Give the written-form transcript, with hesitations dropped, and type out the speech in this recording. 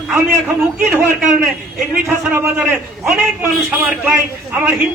আমি এখন উকিল হওয়ার কারণে এই মিঠাছড়া বাজারে অনেক মানুষ আমার ক্লায়েন্ট, আমার হিন্দু।